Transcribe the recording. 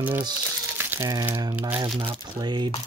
This, and I have not played.